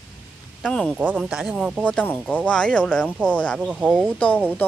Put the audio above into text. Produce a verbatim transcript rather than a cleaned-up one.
燈籠果咁大，睇我棵燈籠果，哇！呢度兩棵，但不過好多好多。